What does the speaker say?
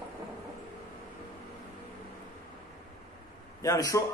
Yani şu